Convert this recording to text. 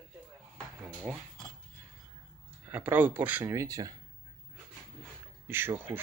О. А правый поршень, видите, еще хуже.